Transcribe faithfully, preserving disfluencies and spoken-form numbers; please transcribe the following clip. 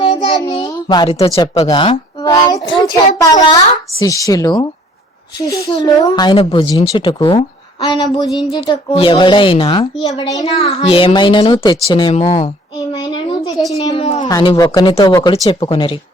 వారితో చెప్పగా వారితో చెప్పగా శిష్యులు శిష్యులు ఆయన భుజించుటకు ఆయన భుజించుటకు ఎవడైనా ఎవడైనా ఆహారం ఏమైనను తెచ్చినేమో ఏమైనాను తెచ్చినేమో అని ఒకనితో ఒకడు చెప్పుకొనిరి.